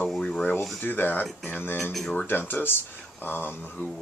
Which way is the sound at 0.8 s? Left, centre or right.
Left.